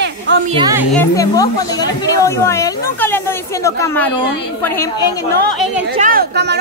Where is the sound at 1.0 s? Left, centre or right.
Centre.